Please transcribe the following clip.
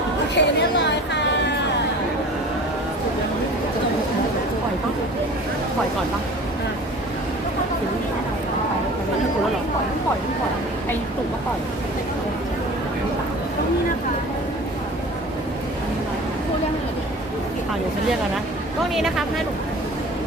โอเคเรียบร้อยค่ะ ปล่อยปะ ปล่อยก่อนปะ ปล่อยแล้วเหรอปล่อยปล่อยปล่อยไอ้ตุ่มก็ปล่อย ตรงนี้นะคะ พูดเรื่องเลย อ่ะเดี๋ยวฉันเรียกกันนะ กล้องนี้นะคะให้ลูก